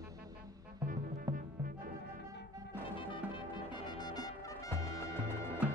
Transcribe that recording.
(no speech)